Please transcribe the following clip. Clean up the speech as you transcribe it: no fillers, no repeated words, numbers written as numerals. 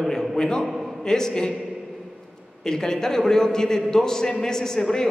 Hebreo? Bueno, es que el calendario hebreo tiene 12 meses hebreos.